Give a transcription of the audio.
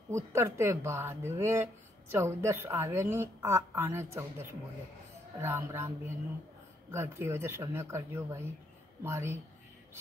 उत्तर ते बाद वे चौदस आवे नी, आ आने चौदस बोले। राम राम बेनू, गलती हो तो क्षमा करजो भाई मारी।